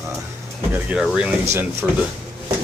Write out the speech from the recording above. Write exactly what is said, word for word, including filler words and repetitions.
Uh, we gotta get our railings in for the